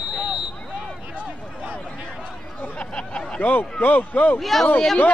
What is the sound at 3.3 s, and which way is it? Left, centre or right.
A man's voice, left.